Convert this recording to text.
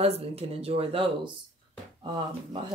Husband can enjoy those. My